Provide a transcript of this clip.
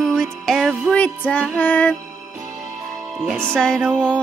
It every time. Yes, I know.